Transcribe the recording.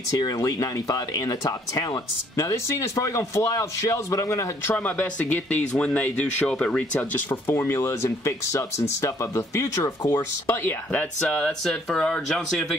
Here in Elite 95 and the top talents. Now, this Cena is probably going to fly off shelves, but I'm going to try my best to get these when they do show up at retail just for formulas and fix-ups and stuff of the future, of course. But yeah, that's it for our John Cena.